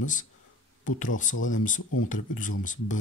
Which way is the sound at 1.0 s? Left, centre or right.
Centre.